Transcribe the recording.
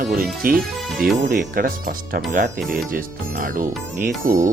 గురించి దేవుడు ఇక్కడ స్పష్టంగా తెలియజేస్తున్నాడు. నీకు.